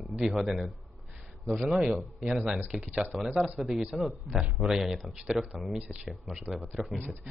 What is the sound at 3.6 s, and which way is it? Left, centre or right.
A man's voice, centre.